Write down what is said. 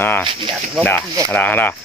Dah, dah, dah.